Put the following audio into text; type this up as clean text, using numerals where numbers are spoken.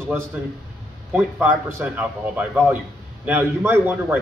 Less than 0.5% alcohol by volume. Now, you might wonder why